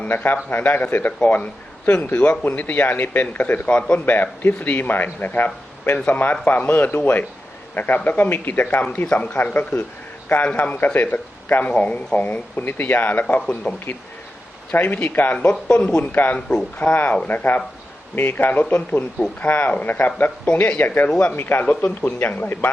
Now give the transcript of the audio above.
นะครับ ทางด้านเกษตรกร ซึ่งถือว่าคุณนิตยานี่เป็นเกษตรกรต้นแบบทฤษฎีใหม่นะครับ เป็น smart farmer ด้วยนะครับ แล้วก็มีกิจกรรมที่สำคัญก็คือ การทำเกษตรกรรมของคุณนิตยาแล้วก็คุณสมคิด ใช้วิธีการลดต้นทุนการปลูกข้าวนะครับ มีการลดต้นทุนปลูกข้าวนะครับ และตรงเนี้ยอยากจะรู้ว่ามีการลดต้นทุนอย่างไรบ้าง